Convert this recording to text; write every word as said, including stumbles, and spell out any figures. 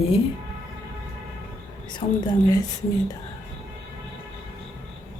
성장을 했습니다.